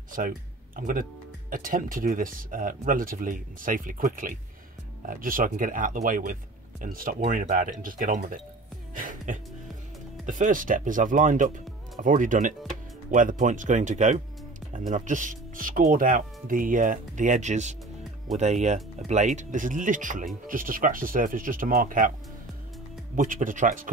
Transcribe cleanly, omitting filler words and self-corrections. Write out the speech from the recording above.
So I'm going to attempt to do this relatively and safely quickly, just so I can get it out of the way with and stop worrying about it and just get on with it. The first step is I've lined up, I've already done it, where the point's going to go, and then I've just scored out the edges with a blade. This is literally just to scratch the surface, just to mark out which bit of track's